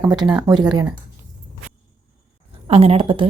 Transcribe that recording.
പറ്റുന്ന മോരുകറിയാണ്. അങ്ങനെ അടുപ്പത്ത്.